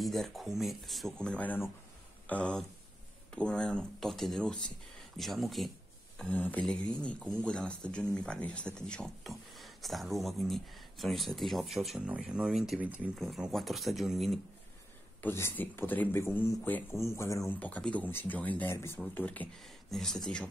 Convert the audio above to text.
Leader come lo erano Totti e De Rossi. Diciamo che Pellegrini comunque dalla stagione mi pare 17-18 sta a Roma, quindi sono 17-18, 18, 19, 19, 20, 20, 21, sono 4 stagioni, quindi potrebbe comunque avere un po' capito come si gioca il derby, soprattutto perché nel 17-18.